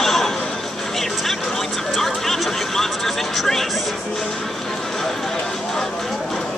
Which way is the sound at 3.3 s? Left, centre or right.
Centre.